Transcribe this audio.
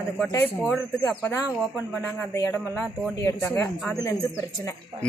அந்த கொட்டாய் போடுறதுக்கு அப்போ தான் ஓப்பன் பண்ணாங்க. அந்த இடமெல்லாம் தோண்டி எடுத்தாங்க. அதுலேருந்து பிரச்சனை.